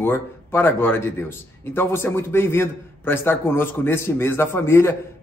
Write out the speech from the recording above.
Para a glória de Deus. Então você é muito bem-vindo para estar conosco neste mês da família.